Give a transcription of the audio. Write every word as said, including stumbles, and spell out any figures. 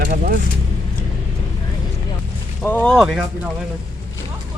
นะครับเนาะ โอ้พี่ครับพี่น้องเลย